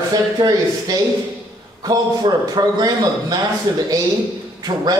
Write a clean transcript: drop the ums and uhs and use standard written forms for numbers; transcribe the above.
Secretary of State called for a program of massive aid to